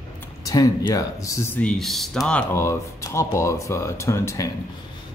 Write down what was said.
10, yeah. This is the start of, top of turn 10.